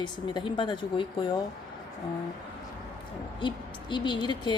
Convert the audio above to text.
있습니다. 힘 받아주고 있고요. 잎이 이렇게.